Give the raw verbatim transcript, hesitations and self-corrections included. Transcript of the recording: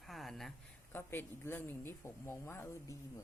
ผ่านนะ ก็เป็นอีกเรื่องหนึ่งที่ผมมองว่าเออดีเหมือน